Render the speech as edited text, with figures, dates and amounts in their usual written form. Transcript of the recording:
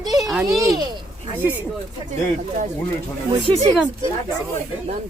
아니. 내일 오늘 저녁. 뭐 실시간. 난.